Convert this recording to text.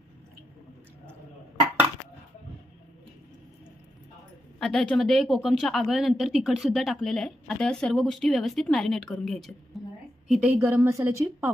आता याच्यामध्ये कोकमच्या आगळनंतर तिखटसुद्धा टाकलेलं आहे. आता या सर्व गोष्टी व्यवस्थित मॅरिनेट करून घ्यायच्या. इथे ही गरम मसाल्याची.